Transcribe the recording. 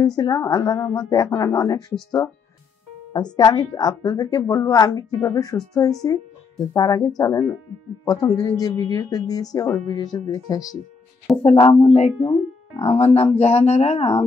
হয়েছিলাম, আল্লাহর রহমতে এখন আমি অনেক সুস্থ। আজকে আমি আপনাদেরকে বলবো আমি কিভাবে সুস্থ হয়েছি। তার আগে চলেন প্রথম দিন যে ভিডিওতে দিয়েছি ওই ভিডিওটা দেখে আসি। আসসালামু আলাইকুম, আমার নাম জাহানারা।